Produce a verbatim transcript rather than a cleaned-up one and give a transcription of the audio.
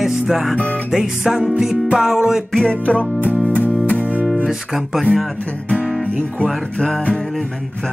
Festa dei Santi Paolo e Pietro, le scampagnate in quarta elementare.